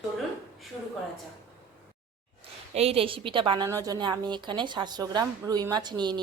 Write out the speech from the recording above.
চলুন শুরু করা যাক। এই রেসিপিটা বানানোর জন্য আমি এখানে 700 গ্রাম রুই মাছ নিয়ে।